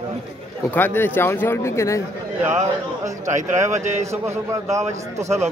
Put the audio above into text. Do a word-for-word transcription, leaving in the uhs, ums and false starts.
को खाते चावल चावल भी कि नहीं? यार, ढाई त्रै बजे, सुबह सुबह दस बजे तुसें।